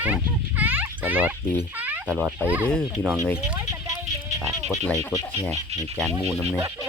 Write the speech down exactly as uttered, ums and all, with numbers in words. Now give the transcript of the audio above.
คน ตลอดปีตลอดไปเด้อพี่น้องเอ้ย ฝากกดไลค์กดแชร์ให้จานหมูนำแน่